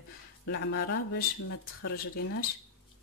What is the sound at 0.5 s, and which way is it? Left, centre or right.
Speech, left.